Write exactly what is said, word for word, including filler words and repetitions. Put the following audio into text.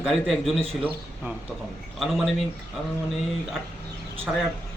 গাড়িতে একজনই ছিল। হ্যাঁ। তখন আনুমানিক আনুমানিক আট সাড়ে আট।